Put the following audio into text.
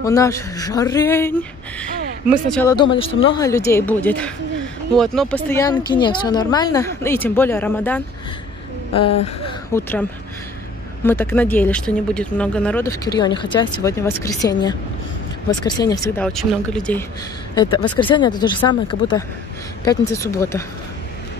У нас жарень. Мы сначала думали, что много людей будет. Вот, но по стоянке не, все нормально. Ну и тем более Рамадан. Утром мы так надеялись, что не будет много народу в Кирьоне, хотя сегодня воскресенье. В воскресенье всегда очень много людей. Это воскресенье, это то же самое, как будто пятница, суббота.